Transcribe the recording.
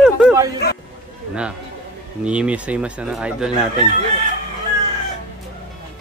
Na, hinihimas-himas na ng idol natin.